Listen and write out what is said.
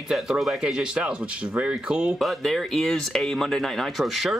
That throwback AJ Styles, which is very cool. But there is a Monday Night Nitro shirt.